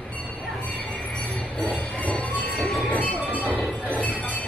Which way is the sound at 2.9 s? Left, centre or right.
Left.